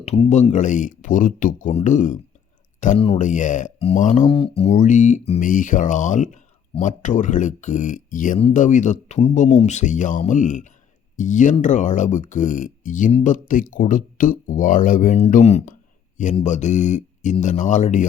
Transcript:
துன்பங்களை பொறுத்து கொண்டு தன்னுடைய மனம் மொழி மெய்களால் மற்றவர்களுக்கு எந்தவித துன்பமும் செய்யாமல் இயன்ற அளவுக்கு இன்பத்தை கொடுத்து வாழ வேண்டும் என்பது இந்த நாலடி.